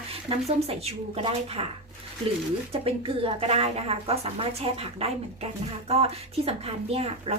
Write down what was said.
น้ำส้มสายชูก็ได้ค่ะ หรือจะเป็นเกลือก็ได้นะคะ ก็สามารถแช่ผักได้เหมือนกันนะคะ ก็ที่สำคัญเนี่ยเรา